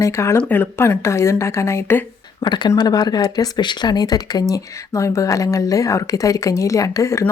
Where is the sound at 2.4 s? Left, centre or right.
Left.